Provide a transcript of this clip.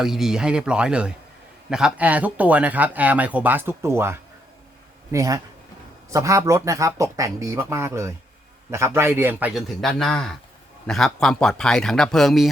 LED ให้เรียบร้อยเลย นะครับแอร์ทุกตัวนะครับแอร์ไมโครบัสทุกตัว นี่ฮะ สภาพรถนะครับตกแต่งดีมากๆเลย นะครับไล่เรียงไปจนถึงด้านหน้านะครับความปลอดภัยถังดับเพลิงมี